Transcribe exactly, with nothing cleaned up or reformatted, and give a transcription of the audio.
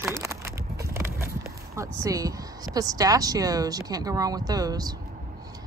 Let's see. Pistachios. You can't go wrong with those.